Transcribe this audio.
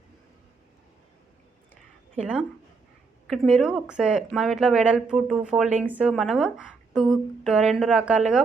ఇలా ఇక్కడ మీరు ఒకసారి మనం ఇట్లా వెడల్పు 2 ఫోల్డింగ్స్ మనము రెండు రకాలుగా.